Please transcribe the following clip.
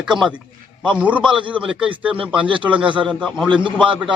లెక్క మాది. మా 3 రూపాయల జీతం లెక్క ఇస్తే మేము పనిచేసేటోళ్ళం కదా సార్. ఎంత మమ్మల్ని ఎందుకు బాధ పెట్టాలి?